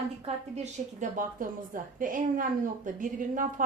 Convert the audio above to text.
Dikkatli bir şekilde baktığımızda ve en önemli nokta birbirinden